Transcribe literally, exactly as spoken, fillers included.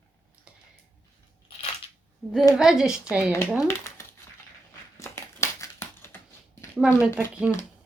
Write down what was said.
dwadzieścia jeden. Mamy taki.